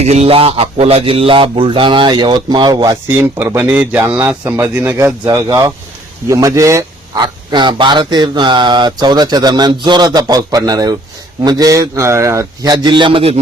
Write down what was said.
जिल्हा, अकोला जिल्हा, बुलढाणा, यवतमाळ, वाशिम, परभणी, जालना, संभाजीनगर, जळगाव म्हणजे 12 ते 14च्या दरम्यान जोराचा पाऊस पडणार आहे. म्हणजे ह्या जिल्ह्यामध्ये.